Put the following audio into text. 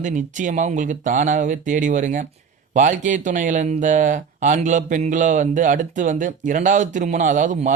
நிச்சயமாக உங்களுக்கு தானாகவே தேடி வருங்க. வாழ்க்கை துணை இழந்த ஆண்களோ பெண்களோ வந்து அடுத்து வந்து இரண்டாவது திருமணம், அதாவது.